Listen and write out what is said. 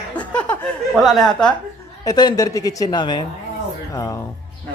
Wala na yata. Ito yung dirty kitchen namin. Oo.